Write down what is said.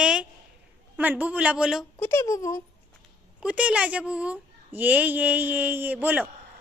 म्हण बुबूला बोलो. कुठे बुबू? कुठे लाजा बुबू? ये ये ये ये बोलो.